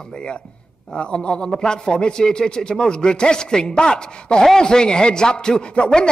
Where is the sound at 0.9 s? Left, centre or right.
Centre.